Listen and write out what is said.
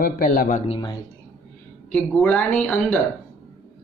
હવે પહેલા ભાગની માહિતી કે ગોળાની અંદર.